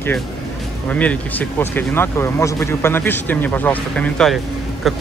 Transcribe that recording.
В Америке все Costco одинаковые. Может быть, вы понапишите мне, пожалуйста, в комментариях,